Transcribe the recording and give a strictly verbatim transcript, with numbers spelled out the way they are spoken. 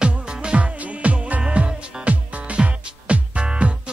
(no speech)